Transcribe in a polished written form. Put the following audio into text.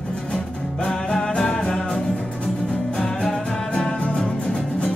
Ba-da-da-dum, ba-da-da-dum.